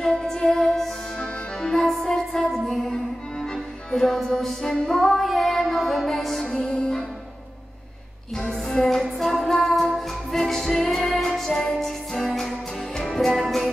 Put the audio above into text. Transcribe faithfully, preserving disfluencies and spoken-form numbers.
Gdzieś na serca dnie rodzą się moje nowe myśli i z serca dna wykrzyczeć chcę pragnienie.